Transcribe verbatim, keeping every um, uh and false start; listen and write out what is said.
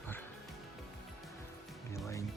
Біленький.